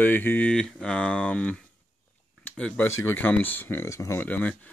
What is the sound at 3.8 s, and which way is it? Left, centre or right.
Speech, left.